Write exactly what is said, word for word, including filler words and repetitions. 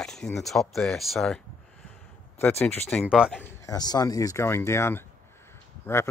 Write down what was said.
In the top there, so that's interesting. But our sun is going down rapidly.